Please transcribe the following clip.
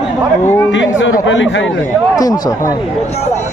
300 रुपये लिखाई। 300।